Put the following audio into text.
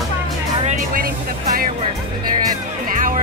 Already waiting for the fireworks, so they're at an hour.